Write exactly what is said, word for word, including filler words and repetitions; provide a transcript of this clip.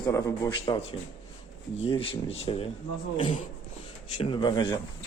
Tarafı boşta atıyorum. Gir şimdi içeri. Nasıl oldu? Şimdi bakacağım.